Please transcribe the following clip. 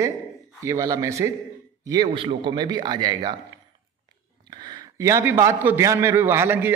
ये वाला मैसेज ये उस लोको में भी आ जाएगा। यहाँ भी बात को ध्यान में रखो, हालांकि।